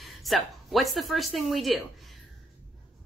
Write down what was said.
So what's the first thing we do?